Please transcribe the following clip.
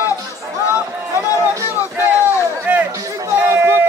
La mano arriba usted. Y todos juntos.